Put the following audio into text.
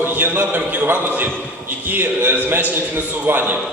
Є напрямки в галузі, які зменшені фінансування.